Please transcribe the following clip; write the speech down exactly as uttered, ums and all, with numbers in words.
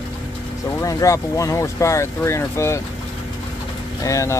So we're gonna drop a one horsepower at three hundred foot, and uh,